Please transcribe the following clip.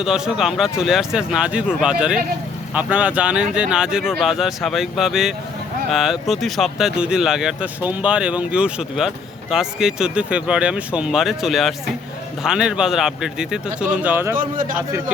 দর্শক, আমরা চলে আসছি আজ নাজিরপুর বাজারে। আপনারা জানেন যে নাজিরপুর বাজার স্বাভাবিকভাবে প্রতি সপ্তাহে 2 দিন লাগে, অর্থাৎ সোমবার এবং বৃহস্পতিবার। তো আজকে 14 ফেব্রুয়ারি আমি সোমবারে চলে আসছি ধানের বাজার আপডেট দিতে। তো চলুন যাওয়া যাক আজকের।